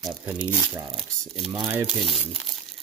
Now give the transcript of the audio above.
Panini products, in my opinion.